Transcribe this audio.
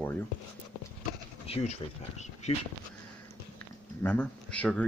For you. Huge faith matters. Huge. Remember, sugar.